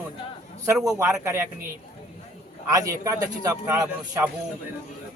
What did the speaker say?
सर्व वारकऱ्यांनी आज एकादशीचा फराळ म्हणून शाबू.